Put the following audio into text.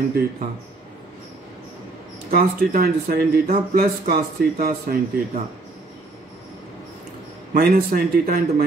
Theta, cos theta into sin theta plus cos theta sin theta, minus sin theta into.